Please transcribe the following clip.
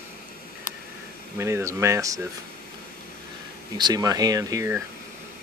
I mean, it is massive. You can see my hand here.